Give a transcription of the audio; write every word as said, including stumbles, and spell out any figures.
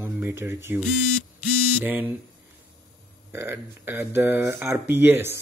Meter cube. Then uh, uh, the R P S.